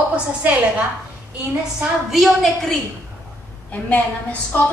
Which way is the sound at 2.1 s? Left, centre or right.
Centre.